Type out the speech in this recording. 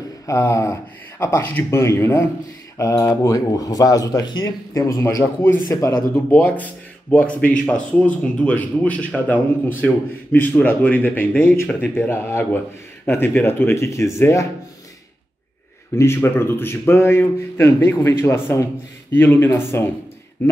A parte de banho, né? O vaso está aqui, temos uma jacuzzi separada do box, box bem espaçoso, com duas duchas, cada um com seu misturador independente para temperar a água na temperatura que quiser. O nicho para produtos de banho, também com ventilação e iluminação.